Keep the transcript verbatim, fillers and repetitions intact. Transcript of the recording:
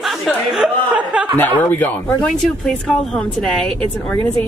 Now, where are we going? We're going to a place called Home today. It's an organization.